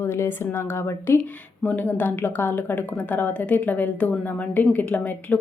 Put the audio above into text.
వదిలేసున్నాం కాబట్టి దాంట్లో కాళ్ళు కడుక్కున్న తర్వాత అయితే ఇట్లా వెళ్తూ ఉన్నామండి. ఇంక ఇట్లా మెట్లు.